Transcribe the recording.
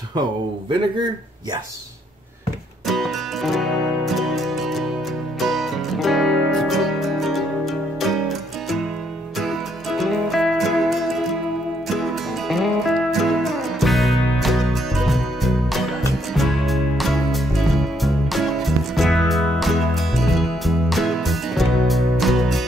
So vinegar, yes.